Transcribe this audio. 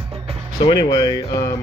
So anyway,